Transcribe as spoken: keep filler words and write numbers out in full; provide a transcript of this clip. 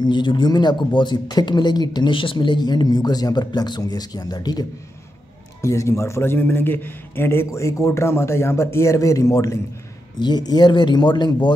ये जो ल्यूमिन है आपको बहुत सी थिक मिलेगी, टेनेशियस मिलेगी एंड म्यूकस यहाँ पर प्लग्स होंगे इसके अंदर, ठीक है। ये इसकी मार्फोलॉजी में मिलेंगे। एंड एक एक और टर्म आता है यहाँ पर एयरवे रिमॉडलिंग। ये एयरवे रिमॉडलिंग बहुत।